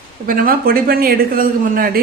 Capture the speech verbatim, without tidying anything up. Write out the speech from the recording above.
இப்போ நம்ம பொடி பண்ணி எடுக்கிறதுக்கு முன்னாடி.